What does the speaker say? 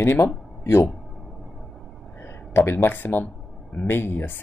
Minimum يوم. طب ال maximum 100.